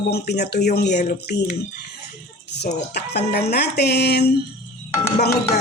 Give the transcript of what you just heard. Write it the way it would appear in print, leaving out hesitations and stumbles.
Pinatuyong yellowfin. So, takpan lang natin. Bango.